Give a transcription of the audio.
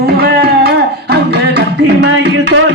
அங்கு கத்திமையில் தோல்.